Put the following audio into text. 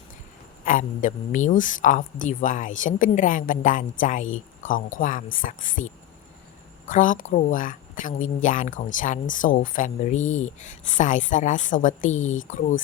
I'm the muse of divine ฉันเป็นแรงบันดาลใจของความศักดิ์สิทธิ์ ครอบครัวทางวิญญาณของฉัน Soul Family สายสรัสวตี ครู